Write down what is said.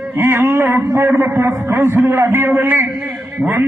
ಈ ಎಲ್ಲ ವಕ್ಫ್ ಬೋರ್ಡ್ ಮತ್ತು ವಕ್ಫ್ ಕೌನ್ಸಿಲ್ಗಳ ಅಧೀನದಲ್ಲಿ.